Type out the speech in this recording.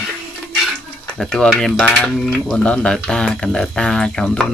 Là tôi biên bán uốn đón đợi ta cần đợi ta trong tôi.